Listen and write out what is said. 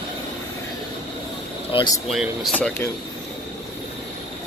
I'll explain in a second.